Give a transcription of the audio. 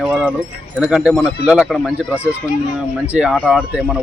ధన్యవాదాలు. ఎందుకంటే మన పిల్లలు అక్కడ మంచి డ్రెస్ వేసుకొని మంచి ఆట ఆడితే మన.